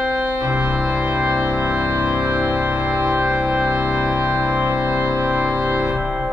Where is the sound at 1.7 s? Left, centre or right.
Centre.